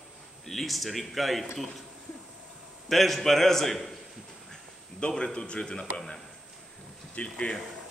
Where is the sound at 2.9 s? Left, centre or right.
Centre.